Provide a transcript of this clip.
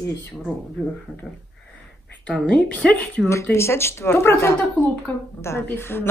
Есть штаны. 54-й. 54-й. 100% хлопка. Да. Написано.